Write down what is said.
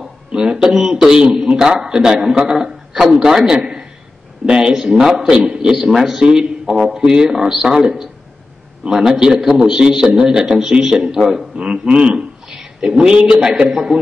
Tinh tuyền, không có trên đời, không có cái đó, không có nha. There is nothing is massive or pure or solid, mà nó chỉ là composition, nó là transition thôi. Thì nguyên cái bài kinh Pháp Cú.